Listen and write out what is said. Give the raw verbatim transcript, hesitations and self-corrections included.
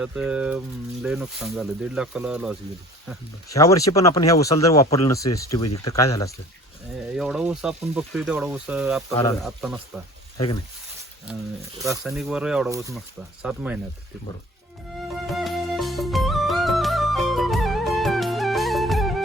त्यात अं, लय नुकसान झालं, दीड लाखाला लॉस गेली. ह्या वर्षी पण आपण ह्या उसाला जर वापरलं नसतं एस टी वैदिक तर काय झालं असतं? एवढा ऊस आपण बघतोय तेवढा ऊस आत्ता आला नाही. आत्ता नसता. आहे का नाही? अं, रासायनिक वर एवढा ऊस नसता सात महिन्यात ते. बरोबर.